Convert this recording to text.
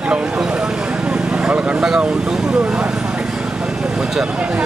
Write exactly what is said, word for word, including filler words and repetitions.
ఉంటూ వాళ్ళకు అండగా ఉంటూ వచ్చారు.